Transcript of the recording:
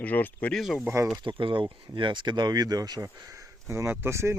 Жорстко різав, багато хто казав, я скидав відео, що занадто сильно.